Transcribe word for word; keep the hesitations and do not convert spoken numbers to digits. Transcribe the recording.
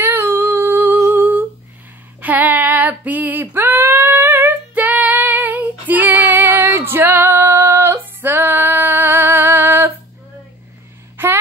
You. Happy birthday, dear Joseph.